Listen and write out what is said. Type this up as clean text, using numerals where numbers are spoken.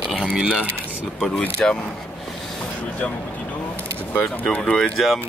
Alhamdulillah, selepas 2 jam. 2 jam aku tidur. Selepas 22 jam.